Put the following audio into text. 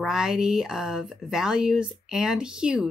Variety of values and hues.